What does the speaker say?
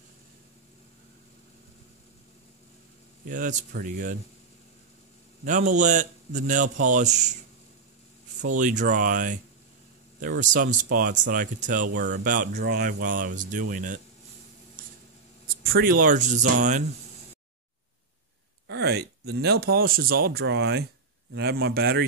Yeah, that's pretty good. Now I'm going to let the nail polish fully dry. There were some spots that I could tell were about dry while I was doing it. It's a pretty large design. Alright, the nail polish is all dry, and I have my battery.